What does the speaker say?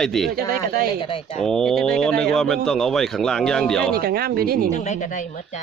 ติ เออ จังได๋ก็ได้ ก็ได้จ้ะ โอ้ นึกว่ามันต้องเอาไว้ข้างล่างอย่างเดียว นี่ก็งามอยู่เด้นี่ จังได๋ก็ได้หมดจ้ะ